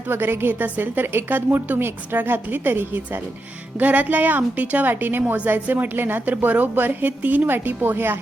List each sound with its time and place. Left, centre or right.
0.1 s a woman's voice: right